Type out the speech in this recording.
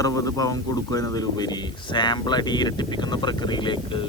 60 പവൻ കൊടുക്കുക എന്നതിലുപരി സാമ്പിളായിട്ട് ഇരട്ടിപ്പിക്കുന്ന പ്രക്രിയയിലേക്ക്.